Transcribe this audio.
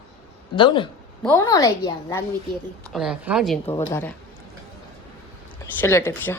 દઉં ને? બહુ ન લાગી, આમ લાગવી હતી એટલી. અરે ખાજી તો વધારે સેલેટેપ છે.